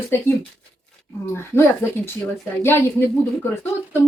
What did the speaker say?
Ось такі, ну як закінчилося. Я їх не буду використовувати, тому